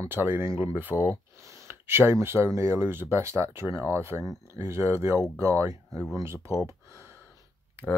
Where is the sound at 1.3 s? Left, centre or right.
Right.